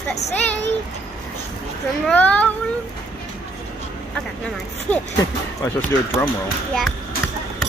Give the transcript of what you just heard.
Let's see. Drum roll. Okay, never mind. Am I supposed to do a drum roll? Yeah.